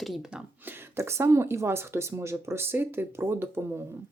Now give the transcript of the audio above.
Так само і вас хтось може просити про допомогу.